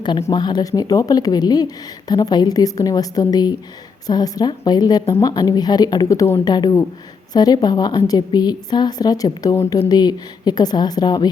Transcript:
కనక మహాలక్ష్మి లోపలికి వెళ్ళి తన ఫైల్ తీసుకుని వస్తుంది. సహస్ర బయలుదేరతామా అని విహారి అడుగుతూ ఉంటాడు. సరే బావా అని చెప్పి సహస్ర చెప్తూ ఉంటుంది. ఇక సహస్ర.